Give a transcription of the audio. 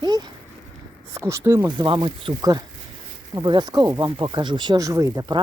І скуштуємо з вами цукор. Обов'язково вам покажу, що ж вийде, правда?